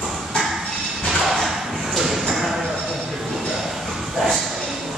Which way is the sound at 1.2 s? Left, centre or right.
Centre.